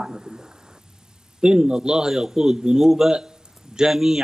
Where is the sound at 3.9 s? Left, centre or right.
Centre.